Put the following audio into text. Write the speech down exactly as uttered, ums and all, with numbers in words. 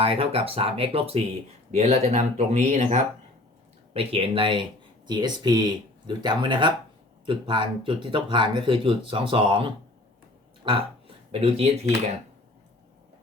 เท่ากับ สามเอ็กซ์ ลบสี่ เดี๋ยวเราจะนำตรงนี้นะครับ ไปเขียนใน จี เอส พี ดูจำไว้นะครับ จุดผ่านจุดที่ต้องผ่านก็คือจุด สอง สอง อ่ะ ไปดู จี เอส พี กัน